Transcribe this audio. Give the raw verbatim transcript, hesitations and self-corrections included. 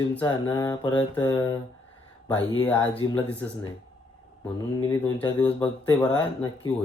जिमचा ना परत अं, भाई आज जिमला दिसत नाही, म्हणून मी दोन चार दिवस बघते बरा नक्की होईल.